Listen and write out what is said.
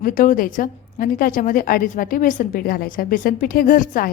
वितळू द्यायचं आणि त्याच्यामध्ये 2.5 वाटी बेसनपीठ घालायचं. बेसनपीठ हे घरचं आहे.